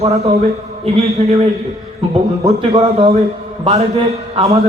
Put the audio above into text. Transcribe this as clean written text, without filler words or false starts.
করাতে হবে, ইংলিশ মিডিয়ামে ভর্তি করাতে হবে। বাড়িতে আমাদের।